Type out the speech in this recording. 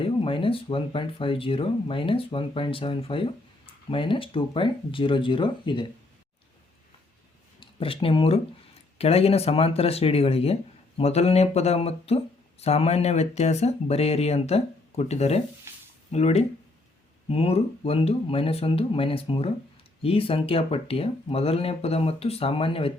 -1.50, -1.75, -2.00 ಇದೆ. ಪ್ರಶ್ನೆ 3, ಕೆಳಗಿನ ಸಮಾಂತರ ಶ್ರೇಣಿಗಳಿಗೆ ಮೊದಲನೇ ಪದ ಮತ್ತು ಸಾಮಾನ್ಯ ವ್ಯತ್ಯಾಸ ಬರೆಯಿರಿ ಅಂತ ಕೊಟ್ಟಿದ್ದಾರೆ. ಇಲ್ಲಿ ನೋಡಿ, 3, 1, -1, -3. ಈ ಸಂಖ್ಯಾಪಟ್ಟಿಯ ಮೊದಲನೇ ಪದ ಮತ್ತು ಸಾಮಾನ್ಯ.